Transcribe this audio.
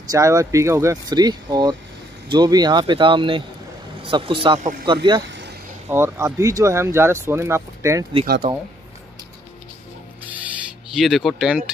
चाय Y P के हो गए फ्री, और जो भी यहाँ पे था हमने सब कुछ साफ वाफ कर दिया। और अभी जो है हम जा रहे हैं सोने में, आपको टेंट दिखाता हूँ। ये देखो टेंट।